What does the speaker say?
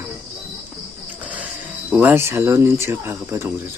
Ua salonin chinga pagipa dongjajok.